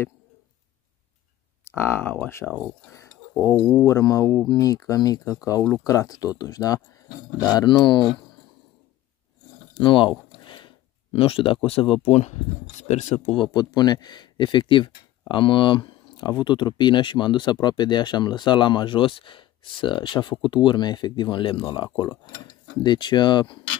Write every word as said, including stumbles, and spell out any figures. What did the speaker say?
Au așa o, o urmă o mică, mică, că au lucrat totuși, da? Dar nu, nu au. Nu știu dacă o să vă pun, sper să vă pot pune efectiv. Am uh, avut o tulpină și m-am dus aproape de ea și am lăsat lama jos să, și-a făcut urme efectiv în lemnul ăla acolo. Deci uh,